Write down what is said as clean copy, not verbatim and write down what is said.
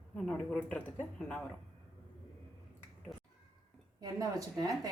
நல்லா அப்படி உருட்டுறதுக்கு நல்லா வரும். எண்ணெய் வச்சுட்டேன்.